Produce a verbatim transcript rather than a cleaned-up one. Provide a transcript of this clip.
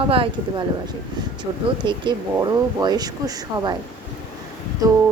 সবাই খেতে ভালোবাসে, ছোটো থেকে বড় বয়স্ক সবাই। তো।